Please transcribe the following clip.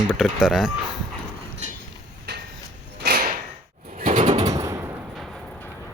ಬಿಟ್ಟಿರ್ತಾರೆ.